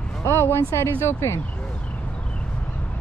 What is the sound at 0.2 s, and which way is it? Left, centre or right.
Speech, left.